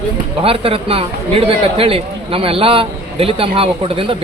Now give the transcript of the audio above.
ಭಾರತ ರತ್ನ ನೀಡಬೇಕಂತ ಹೇಳಿ ನಮ್ಮ ಎಲ್ಲ ದಲಿತ ಮಹಾ ಒಕ್ಕೂಟದಿಂದ.